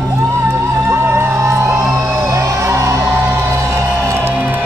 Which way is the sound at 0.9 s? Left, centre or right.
Right.